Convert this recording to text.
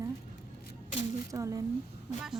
এই যে চলেন।